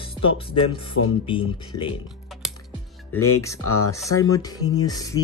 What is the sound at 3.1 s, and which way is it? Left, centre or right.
Speech, left.